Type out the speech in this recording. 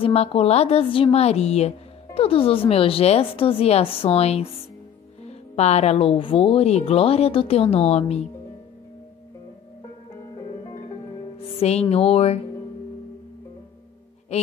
Imaculadas de Maria todos os meus gestos e ações, para louvor e glória do teu nome. Senhor,